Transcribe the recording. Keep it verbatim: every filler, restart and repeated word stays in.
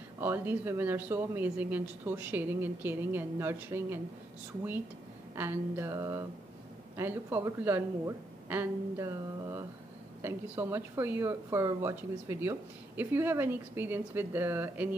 All these women are so amazing and so sharing and caring and nurturing and sweet, and uh, I look forward to learn more. And uh, thank you so much for your for watching this video. If you have any experience with uh, any